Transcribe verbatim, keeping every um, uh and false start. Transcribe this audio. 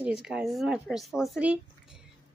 These guys, this is my first Felicity.